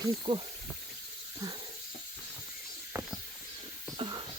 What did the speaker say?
있고.